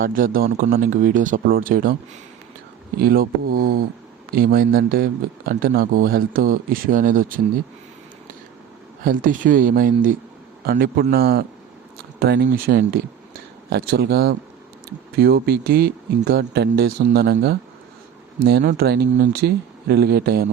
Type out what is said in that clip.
Start చేద్దాం అనుకున్నాను ఇంక వీడియోస్ అప్లోడ్ చేయడం. ఈలోపు ఏమైందంటే నాకు హెల్త్ ఇష్యూ అనేది వచ్చింది. హెల్త్ ఇష్యూ ఏమైంది అండ్ ఇప్పుడు నా ట్రైనింగ్ ఇష్యూ ఏంటి, యాక్చువల్గా పిఓపికి ఇంకా 10 డేస్ ఉందనగా నేను ట్రైనింగ్ నుంచి రిలిగేట్ అయ్యాను.